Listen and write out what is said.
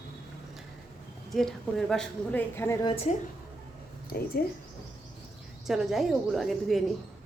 যে ঠাকুরের বাসনগুলো এখানে রয়েছে, এই যে, চলো যাই ওগুলো আগে ধুয়ে নিই।